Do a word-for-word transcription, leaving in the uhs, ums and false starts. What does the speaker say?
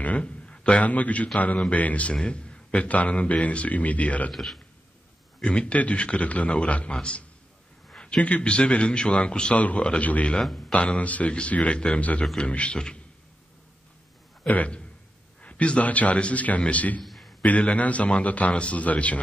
Dayanma gücü Tanrı'nın beğenisini ve Tanrı'nın beğenisi ümidi yaratır. Ümit de düş kırıklığına uğratmaz. Çünkü bize verilmiş olan kutsal ruhu aracılığıyla Tanrı'nın sevgisi yüreklerimize dökülmüştür. Evet, biz daha çaresizken Mesih, belirlenen zamanda tanrısızlar için